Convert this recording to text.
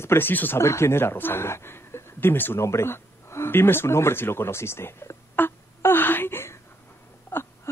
Es preciso saber quién era Rosaura. Dime su nombre. Dime su nombre si lo conociste. Ay.